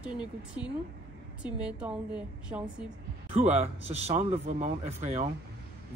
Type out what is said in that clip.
De nicotine tu mets dans les gencives. Pouah, ça semble vraiment effrayant.